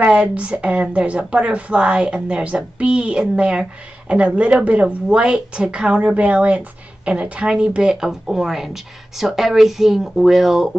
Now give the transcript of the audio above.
Reds, and there's a butterfly, and there's a bee in there, and a little bit of white to counterbalance, and a tiny bit of orange. So everything will